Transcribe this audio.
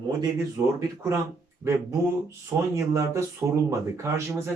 Modeli zor bir kuram ve bu son yıllarda sorulmadı. Karşımıza